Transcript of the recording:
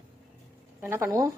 என்ன பண்ணுவோம்?